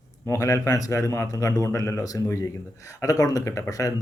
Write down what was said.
മോഹൻലാൽ ഫാൻസുകാർ മാത്രം കണ്ടുകൊണ്ടല്ലല്ലോ സിനിമ വിജയിക്കുന്നത്. അതൊക്കെ അവിടെ നിൽക്കട്ടെ. പക്ഷേ.